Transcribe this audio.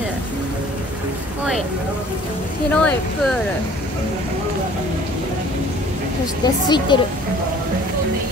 すごい広いプール、そして空いてる。